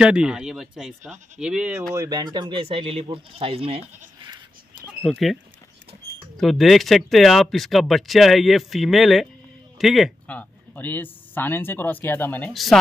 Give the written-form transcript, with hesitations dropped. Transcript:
हाँ, ये बच्चा है इसका, ये भी वो बैंटम के ऐसा ही लिलीपुट साइज में है। ओके, तो देख सकते हैं आप, इसका बच्चा है, ये फीमेल है, ठीक है। हाँ, और ये सानन से क्रॉस किया था मैंने।